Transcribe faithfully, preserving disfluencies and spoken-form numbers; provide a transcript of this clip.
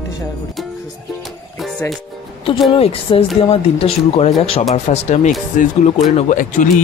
Share করি exercise. তো চলো, এক্সারসাইজ দিয়ে আমার দিনটা শুরু করা যাক। সবার ফার্স্টে আমি এক্সারসাইজগুলো করে নেবো। অ্যাকচুয়ালি।